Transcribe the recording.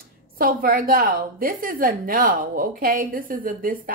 So Virgo, this is a no, okay? This is a this.